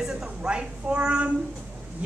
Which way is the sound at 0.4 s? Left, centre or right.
Centre.